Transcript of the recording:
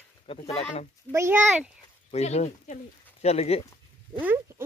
ᱚᱠᱟᱛᱮ ᱪᱟᱞᱟᱜ ᱠᱟᱱᱟᱢ? ᱵᱟᱹᱭᱦᱟᱹᱲ᱾ ᱵᱟᱹᱭᱦᱟᱹᱲ? ᱪᱮᱫ ᱞᱟᱹᱜᱤᱫ?